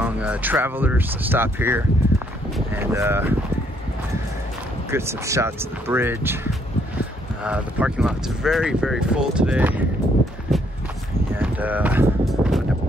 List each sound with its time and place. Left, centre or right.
0.0 s speech: centre
4.9 s speech: centre
11.3 s a sound: centre